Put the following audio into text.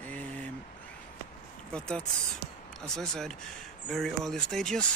But that's, as I said, very early stages.